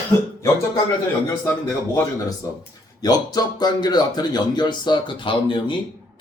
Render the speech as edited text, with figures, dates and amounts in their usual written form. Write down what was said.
역접 관계를 나타내는 연결사는 내가 뭐가 중요하다 그랬어? 역접 관계를 나타내는 연결사 그 다음 내용이.